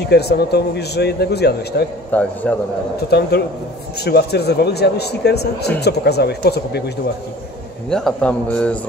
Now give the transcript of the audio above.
Snickersa, no to mówisz, że jednego zjadłeś, tak? Tak, zjadłem. To tam przy ławce rezerwowych zjadłeś Snickersa? Czy co pokazałeś? Po co pobiegłeś do ławki? Ja tam.